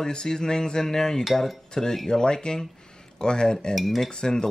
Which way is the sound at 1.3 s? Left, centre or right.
Centre.